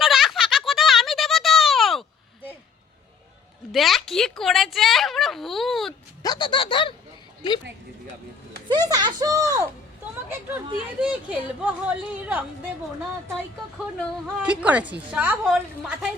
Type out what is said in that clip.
রাখ, ফাঁকা কোথাও, আমি দেবো তো। দেখ কি করেছে, পুরো ভূত। ধর ধর ধর ধর। সিস, আসো, তোমাকে একটু দিয়ে দিয়ে খেলবো হোলি, রং দেবো না তাই কখনো হয়। ঠিক করেছিস। সব মাথায়।